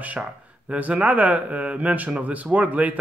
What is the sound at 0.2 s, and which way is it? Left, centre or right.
Speech, right.